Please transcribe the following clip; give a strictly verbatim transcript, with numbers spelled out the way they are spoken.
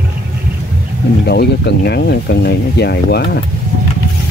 Mình đổi cái cần ngắn, cần này nó dài quá.